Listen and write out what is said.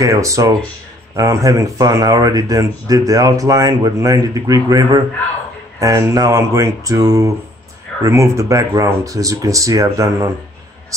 So I'm having fun. I already did the outline with 90-degree graver, and now I'm going to remove the background. As you can see, I've done on